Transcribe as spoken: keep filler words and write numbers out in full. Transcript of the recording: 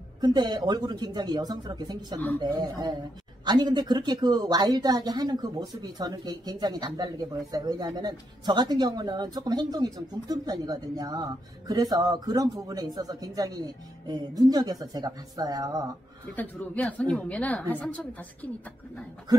근데 얼굴은 굉장히 여성스럽게 생기셨는데, 예. 아니 근데 그렇게 그 와일드하게 하는 그 모습이 저는 게- 굉장히 남다르게 보였어요. 왜냐하면은 저 같은 경우는 조금 행동이 좀 굼뜬 편이거든요. 그래서 그런 부분에 있어서 굉장히 예, 눈여겨서 제가 봤어요. 일단 들어오면 손님 응. 응. 오면은 한 삼 초면 다 스킨이 딱 끝나요.